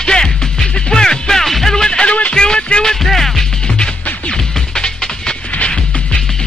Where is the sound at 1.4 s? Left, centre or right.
Centre.